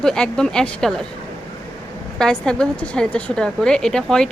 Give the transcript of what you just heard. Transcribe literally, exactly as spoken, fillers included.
একদম ash colour, price থাকবে হচ্ছে সাড়ে চারশো টাকা করে। এটা হোয়াইট।